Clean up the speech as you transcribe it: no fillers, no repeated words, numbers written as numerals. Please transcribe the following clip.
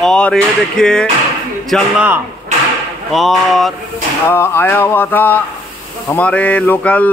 और ये देखिए चलना और आया हुआ था हमारे लोकल।